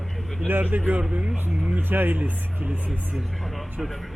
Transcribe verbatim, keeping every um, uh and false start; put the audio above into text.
İleride gördüğümüz Michaelis Kilisesi. Çok.